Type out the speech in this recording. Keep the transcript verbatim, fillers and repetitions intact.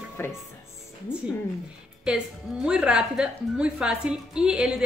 Fresas. Sí. Mm. Es muy rápida, muy fácil y el